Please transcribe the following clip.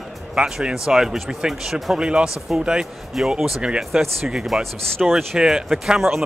Battery inside, which we think should probably last a full day. You're also going to get 32 gigabytes of storage here. The camera on the